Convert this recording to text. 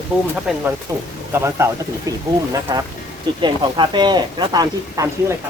ทุ่มถ้าเป็นวันศุกร์กับวันเสาร์จะถึง4ทุ่มนะครับ จุดเด่นของคาเฟ่ก็ตามชื่อเลยครับ